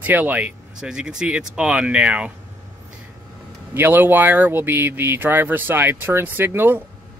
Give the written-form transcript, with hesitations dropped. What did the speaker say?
Taillight. So as you can see, it's on now. Yellow wire will be the driver's side turn signal.